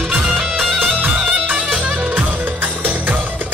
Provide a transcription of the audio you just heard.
(no speech)